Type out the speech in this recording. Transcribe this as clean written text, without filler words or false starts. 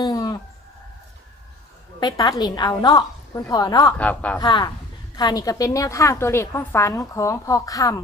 1 ไปตัดเลนเอาเนาะคุณพ่อเนาะ ครับครับ ค่ะ ค่ะนี่ก็เป็นแนวทางตัวเลขความฝันของพ่อค่ำ